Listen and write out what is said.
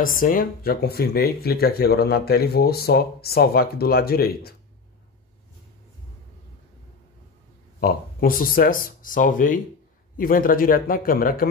A senha, já confirmei, clique aqui agora na tela e vou só salvar aqui do lado direito. Ó, com sucesso, salvei e vou entrar direto na câmera. A câmera